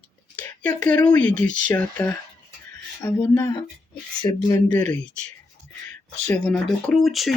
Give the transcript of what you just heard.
Я керую, дівчата, а вона це блендерить. Вже вона докручує.